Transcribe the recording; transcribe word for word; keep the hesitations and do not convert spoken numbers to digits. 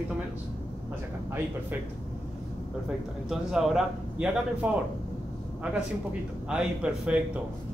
Menos. Hacia acá. Ahí, perfecto. Perfecto. Entonces ahora, y hágame el favor, haga así un poquito. Ahí, perfecto.